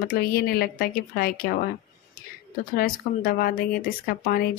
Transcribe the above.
मतलब ये नहीं लगता कि फ्राई किया हुआ है। तो थोड़ा इसको हम दबा देंगे तो इसका पानी।